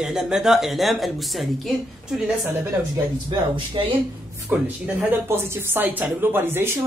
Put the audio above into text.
اعلام ماذا؟ اعلام المستهلكين، تولي الناس على بالها واش قاعد يتباع واش كاين في كلش. إذا هذا ال positive side تاع ال globalization.